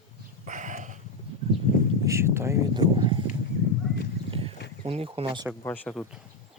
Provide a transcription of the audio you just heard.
І считай відро. У них у нас, як бачите, тут.